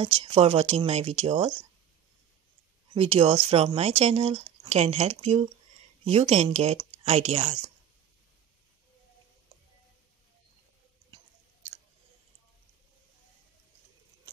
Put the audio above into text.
For watching my videos. Videos from my channel can help you. You can get ideas.